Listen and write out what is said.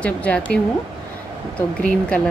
जब जाती हूँ तो ग्रीन कलर।